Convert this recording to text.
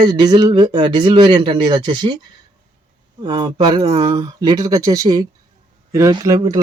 Diesel variant అండి. ఇది వచ్చేసి పర్ లీటర్కి వచ్చేసి 20 కిలోమీటర్ల.